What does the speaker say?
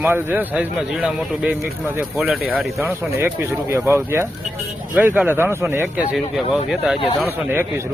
માલ છે, સાઈઝમાં ઝીણા મોટું બે મિક્સમાં છે, ક્વોલિટી સારી. 321 રૂપિયા ભાવ થયા. ગઈકાલે 381 રૂપિયા ભાવ થયા હતા, આજે 321.